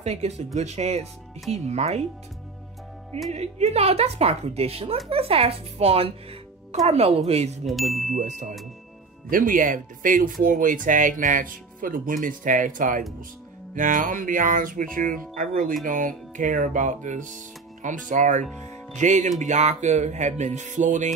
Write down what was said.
Think it's a good chance he might. You know, that's my prediction. Let's have some fun. Carmelo Hayes is going to win the U.S. title. Then we have the Fatal 4-Way Tag Match for the women's tag titles. Now, I'm going to be honest with you, I really don't care about this. I'm sorry. Jade and Bianca have been floating.